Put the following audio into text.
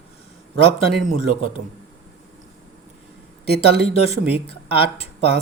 রপ্তানির মূল্য কত? 43.85।